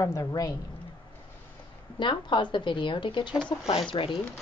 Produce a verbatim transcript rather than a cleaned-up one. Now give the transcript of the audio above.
From the rain. Now pause the video to get your supplies ready.